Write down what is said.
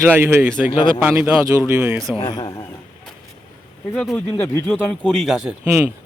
Dry হয়ে গেছে, এগুলাতে পানি দেওয়া জরুরি হয়ে গেছে মনে হয়। হ্যাঁ হ্যাঁ হ্যাঁ, এগুলো তো ওই দিনকার ভিডিও তো আমি করি ঘাসের।